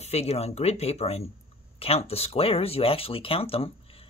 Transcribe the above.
Figure on grid paper and count the squares. You actually count them.